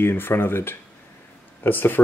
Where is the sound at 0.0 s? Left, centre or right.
Left.